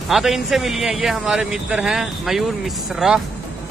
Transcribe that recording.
हाँ तो इनसे मिलिए, ये हमारे मित्र हैं मयूर मिश्रा।